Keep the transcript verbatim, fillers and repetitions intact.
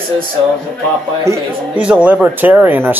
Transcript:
So he'll pop by occasionally. He, he's a libertarian or